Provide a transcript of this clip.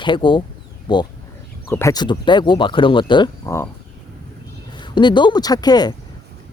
캐고 뭐 그 배추도 빼고 막 그런 것들. 근데 너무 착해.